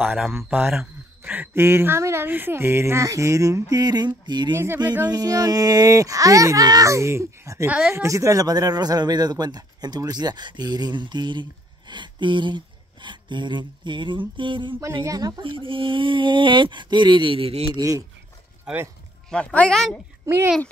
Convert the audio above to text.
Param, param. Tirin, Ah, mira, dice. Tirin, tirin, tirin, tirin, Dice precaución. Tirin, tirin. A ver. Y si traes la bandera rosa, no me he dado cuenta en tu publicidad. Tirin, tirin, tirin, tirin, tirin, tirin. Bueno, ya, ¿no? Tirin, tiriririrí. A ver, Mar. Oigan, miren.